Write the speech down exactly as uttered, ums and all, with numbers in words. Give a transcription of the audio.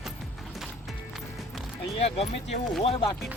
અહીંયા ગમે તેવું હોય, બાકી.